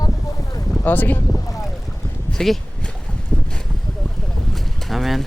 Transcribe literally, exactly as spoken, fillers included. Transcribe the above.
Oh, sige. Sige. Amen.